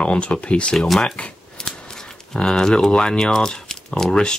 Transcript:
Onto a PC or Mac. A little lanyard or wrist